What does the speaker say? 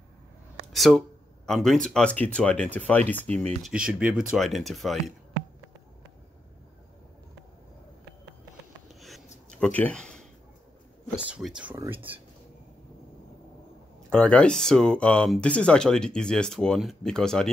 So I'm going to ask it to identify this image. It should be able to identify it. Okay, let's wait for it. All right, guys, so this is actually the easiest one because I didn't